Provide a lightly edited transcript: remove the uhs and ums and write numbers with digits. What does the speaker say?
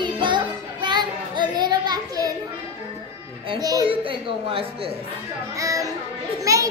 We both run a little back in. And who you think gonna watch this? Maybe.